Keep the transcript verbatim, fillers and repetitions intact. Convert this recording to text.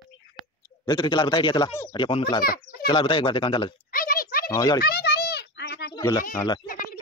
देख तो चला बता, चला अरे फोन में चला बता, चला बता एक बार देखा चला। हां यार ये ले, हां ले।